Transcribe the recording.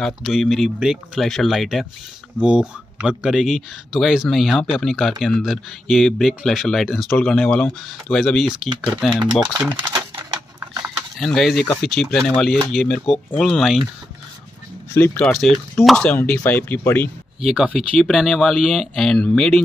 जो ये मेरी break flasher light है वो वर्क करेगी। तो गाइज़ मैं यहाँ पे अपनी कार के अंदर ये break flasher light install करने वाला हूँ। तो गाइज़ अभी इसकी करते हैं unboxing. And guys ये काफ़ी चीप रहने वाली है। ये मेरे को ऑनलाइन फ्लिपकार्ट से 275 की पड़ी। ये काफ़ी चीप रहने वाली है and made in.